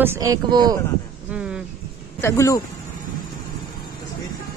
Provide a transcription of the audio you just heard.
बस एक वो ग्लू।